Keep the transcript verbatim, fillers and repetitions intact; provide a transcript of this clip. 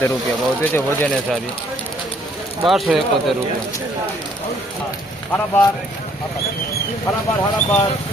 રૂપિયા ભાવ થયો છે. વજન એ સારી, બારસો એકોતેર રૂપિયા. સાડા બાર, સાડા બાર, સાડા બાર.